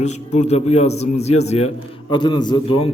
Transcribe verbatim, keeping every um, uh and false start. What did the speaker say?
Burada bu yazdığımız yazıya adınızı, doğum